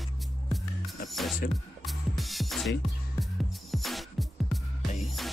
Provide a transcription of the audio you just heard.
Al parecer. Sí. Ahí.